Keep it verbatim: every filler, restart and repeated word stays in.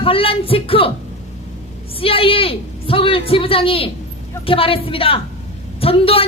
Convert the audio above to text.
반란 직후 씨아이에이 서울 지부장이 이렇게 말했습니다. 전두환.